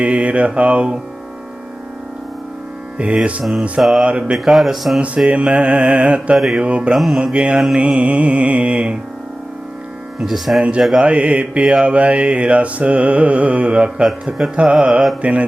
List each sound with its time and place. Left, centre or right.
0.0 s mantra: right
3.0 s mantra: right
3.8 s speech: centre
4.0 s mantra: centre
4.4 s speech: centre
4.9 s mantra: right
6.3 s mantra: centre
6.6 s mantra: right
6.9 s speech: centre
7.3 s mantra: right
10.2 s speech: centre
10.6 s mantra: right